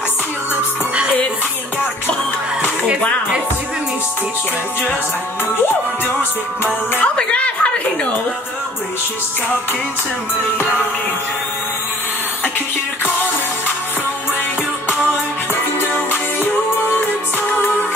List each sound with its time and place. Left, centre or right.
7.0 s a woman's voice: left